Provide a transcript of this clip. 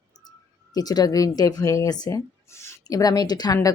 কিছুটা green type হয়ে গেছে। এবার আমি একটু ঠান্ডা।